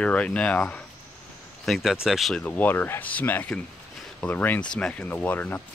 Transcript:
Here right now, I think that's actually the water smacking, well, the rain smacking the water, not